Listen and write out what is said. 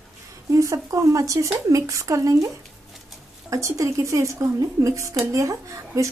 इन सबको हम अच्छे से मिक्स कर लेंगे। अच्छी तरीके से इसको हमने मिक्स कर लिया है। अब।